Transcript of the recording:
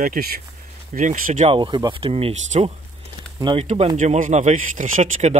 Jakieś większe działo chyba w tym miejscu. No i tu będzie można wejść troszeczkę.